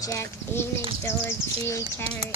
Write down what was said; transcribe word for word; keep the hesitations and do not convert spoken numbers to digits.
Deich, aon ag dó ag trí ag ceathair.